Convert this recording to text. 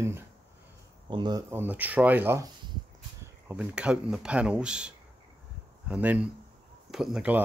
On the trailer, I've been coating the panels and then putting the glass.